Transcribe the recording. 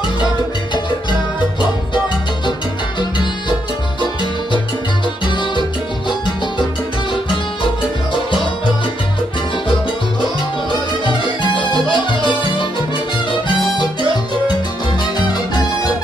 (no speech)